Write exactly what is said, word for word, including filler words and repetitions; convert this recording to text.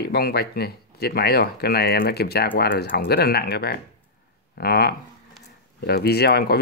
Bị bong vạch này, chết máy rồi. Cái này em đã kiểm tra qua rồi, hỏng rất là nặng các bác. Đó. Ở video em có.